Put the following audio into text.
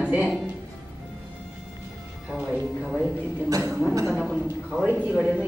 せん。かわいいかわいいって言っても、どうなのかな、このかわいいって言われるの。